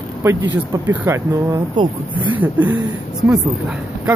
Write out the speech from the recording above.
Пойти сейчас попихать, но толку? Смысл-то? Как?